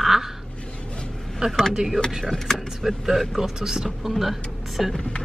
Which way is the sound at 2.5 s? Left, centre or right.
Centre.